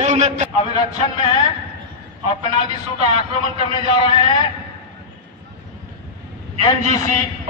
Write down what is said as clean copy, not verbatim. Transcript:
गोल में अभी रक्षण में है और पेनाल्टी शूट आक्रमण करने जा रहे हैं एनजीसी।